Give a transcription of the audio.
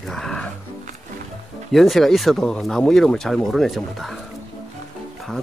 야, 연세가 있어도 나무 이름을 잘 모르네, 전부 다. 다.